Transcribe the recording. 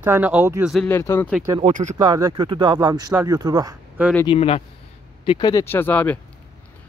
Tane audio zilleri tanıtırken o çocuklar da kötü davranmışlar YouTube'a. Öyle diyeyim lan. Dikkat edeceğiz abi.